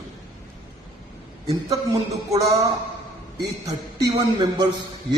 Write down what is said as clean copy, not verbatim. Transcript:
ఇంతకు ముందు కూడా ఈ 31 మెంబర్స్.